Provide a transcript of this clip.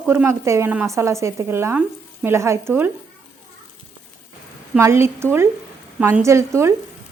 குருமாவுக்கு தேவையான மசாலா சேர்த்துக்கலாம். மிளகாய்த்தூள், மல்லித்தூள், மஞ்சள் தூள்.